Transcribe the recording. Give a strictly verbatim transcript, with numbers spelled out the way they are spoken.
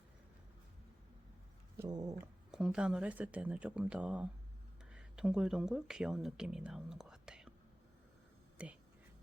요 공단으로 했을 때는 조금 더 동글동글 귀여운 느낌이 나오는 것 같아요. 네.